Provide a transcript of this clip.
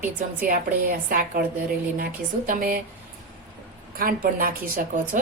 ચમચી આપણે સાકર દરેલી નાખીશું. તમે ખાંડ પણ નાખી શકો છો.